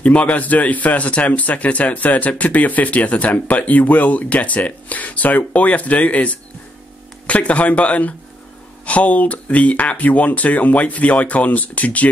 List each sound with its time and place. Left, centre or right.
0.0 s a man's voice: left